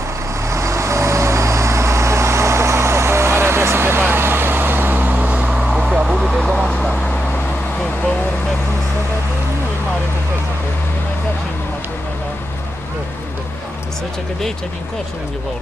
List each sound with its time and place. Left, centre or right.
0.5 s vehicle: right; by 5.6 s centre
5.6 s vehicle: centre
6.7 s vehicle: centre